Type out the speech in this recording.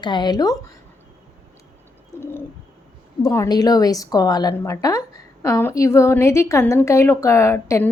కాయలు బాండీలో వేసుకోవాలన్నమాట. ఇవి అనేది కందనకాయలు ఒక 10.